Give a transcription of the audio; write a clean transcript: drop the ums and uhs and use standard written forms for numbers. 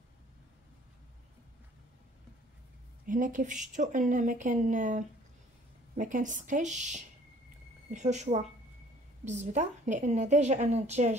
هنا كيف شفتوا ان ما كنسقيش الحشوه بالزبده، لأن déjà أنا الدجاج.